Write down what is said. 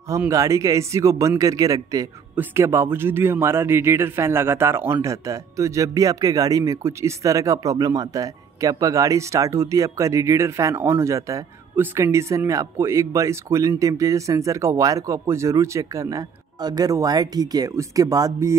हम गाड़ी का एसी को बंद करके रखते हैं, उसके बावजूद भी हमारा रेडिएटर फ़ैन लगातार ऑन रहता है। तो जब भी आपके गाड़ी में कुछ इस तरह का प्रॉब्लम आता है कि आपका गाड़ी स्टार्ट होती है, आपका radiator fan on हो जाता है, उस कंडीशन में आपको एक बार इस coolant temperature sensor का वायर को आपको ज़रूर चेक करना है। अगर वायर ठीक है उसके बाद भी।